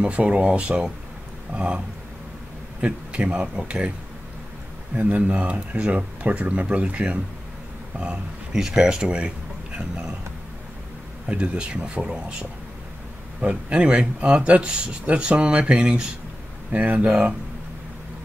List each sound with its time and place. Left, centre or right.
0.0 s speech: right
2.8 s speech: right
4.9 s speech: right
8.5 s speech: centre
11.2 s speech: right